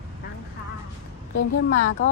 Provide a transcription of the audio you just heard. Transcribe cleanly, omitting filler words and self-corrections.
นั่งค่ะ เดินขึ้นมาก็